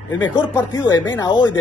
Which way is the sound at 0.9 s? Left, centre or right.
Centre.